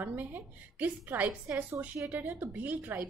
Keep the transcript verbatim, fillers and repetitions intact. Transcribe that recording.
में है। किस ट्राइब से एसोसिएटेड है? तो भील ट्राइब।